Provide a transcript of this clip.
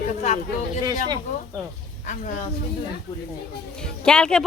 কালকে।